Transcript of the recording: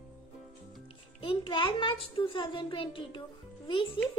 In 12 March 2022, we see